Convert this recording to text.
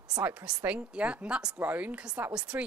Cypress thing, yeah, that's grown because that was 3